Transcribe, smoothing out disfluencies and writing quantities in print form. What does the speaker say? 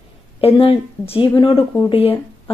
എന്നാൽ ജീവനോട് കൂടിയ